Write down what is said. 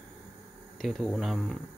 Tiêu thụ là.